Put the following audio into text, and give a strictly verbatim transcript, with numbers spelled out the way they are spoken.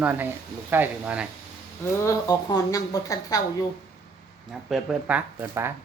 นอนให้ลูกชายสินอนให้ เออ ออกหอนยังบ่ทันเช้าอยู่ นะเปิดเปิดฟ้าเปิดฟ้า